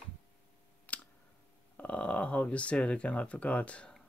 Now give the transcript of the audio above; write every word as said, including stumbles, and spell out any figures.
Uh, how you say it again? I forgot.